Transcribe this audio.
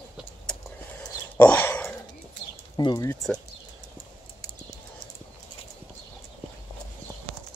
Oh, novice.